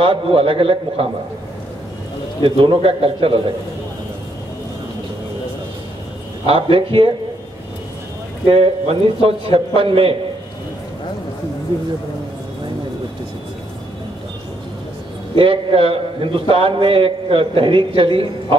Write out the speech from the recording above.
दो अलग अलग मुकामात, ये दोनों का कल्चर अलग है। आप देखिए कि 1956 में एक हिंदुस्तान में एक तहरीक चली।